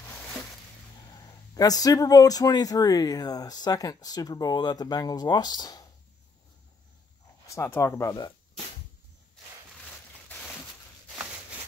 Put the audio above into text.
Got Super Bowl 23, second Super Bowl that the Bengals lost. Let's not talk about that.